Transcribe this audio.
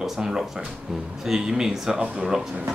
Got some rocks, right? So he made himself up to the rocks and.